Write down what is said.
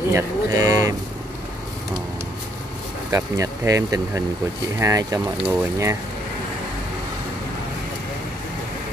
Cập nhật thêm tình hình của chị hai cho mọi người nha.